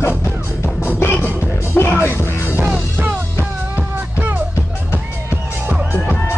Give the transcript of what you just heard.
Why?